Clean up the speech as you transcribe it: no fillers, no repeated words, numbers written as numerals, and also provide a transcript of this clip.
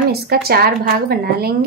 हम इसका 4 भाग बना लेंगे।